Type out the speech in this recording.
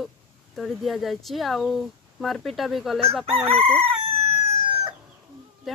ତଡ଼ି ଦିଆଯାଇଛି ଆଉ ମାରପିଟା ବି କଲେ ବାପାମାନଙ୍କୁ।